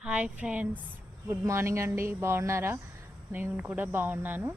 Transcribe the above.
Hi friends, good morning అండి. బాగున్నారా? నేను కూడా బాగున్నాను.